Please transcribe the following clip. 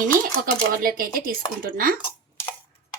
నేను ఒక బౌల్లోకి అయితే తీసుకుంటున్నా.